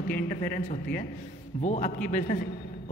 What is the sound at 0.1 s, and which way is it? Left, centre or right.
A man's voice, left.